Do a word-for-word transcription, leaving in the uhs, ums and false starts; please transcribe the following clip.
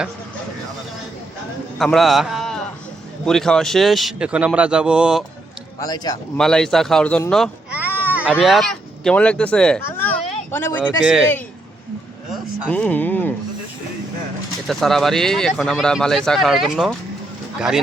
আমরা পুরি খাওয়া শেষ, এখন আমরা যাব মালাই চা খাওয়ার জন্য। আবিয়াত, কেমন লাগতেছে? ওকে। হুম হুম। এটা সারা বাড়ি। এখন আমরা মালাই চা খাওয়ার জন্য গাড়ি।